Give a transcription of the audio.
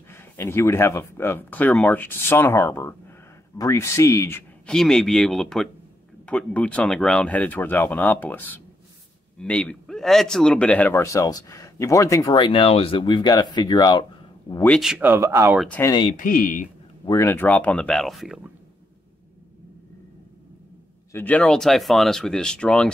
and he would have a clear march to Sun Harbor, brief siege, he may be able to put boots on the ground headed towards Albanopolis. Maybe. That's a little bit ahead of ourselves. The important thing for right now is that we've got to figure out which of our 10 AP we're going to drop on the battlefield. So General Typhonus, with his strong